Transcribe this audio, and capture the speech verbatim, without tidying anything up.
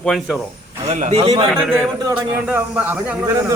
Point zero. അതല്ല. ദിലീപേട്ടൻ ദേവുട്ട് തുടങ്ങിയോണ്ട് അവൻ പ- അവൻ ഞങ്ങളോട്.